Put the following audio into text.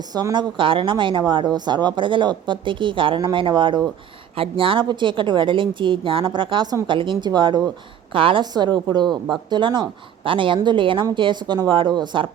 విశ్వమునకు కారణమైనవాడు, సర్వప్రజల ఉత్పత్తికి కారణమైనవాడు, అజ్ఞానపు చీకటి వెడలించి జ్ఞానప్రకాశం కలిగించేవాడు, కాలస్వరూపుడు, భక్తులను తన యందు లీనము చేసుకునివాడు.